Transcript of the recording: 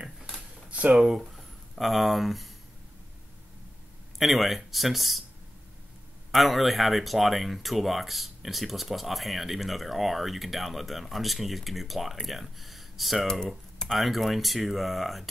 So, anyway, since I don't really have a plotting toolbox in C++ offhand, even though there are, you can download them. I'm just going to use GNUplot again. So I'm going to